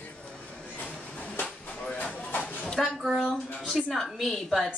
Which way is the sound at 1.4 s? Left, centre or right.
Left.